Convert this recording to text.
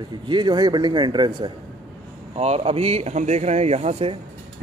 ये जो है ये बिल्डिंग का एंट्रेंस है और अभी हम देख रहे हैं यहाँ से।